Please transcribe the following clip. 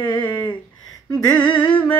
दिल में।